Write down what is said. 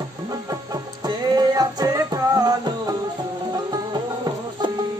চেয়ে আছে কালো শশী।